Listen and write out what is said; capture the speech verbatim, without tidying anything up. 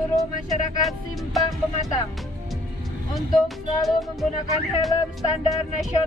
Seluruh masyarakat Simpang Pematang untuk selalu menggunakan helm standar nasional.